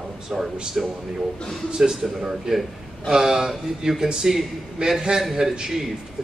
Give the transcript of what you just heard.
Sorry, we're still on the old system at RPA. You can see Manhattan had achieved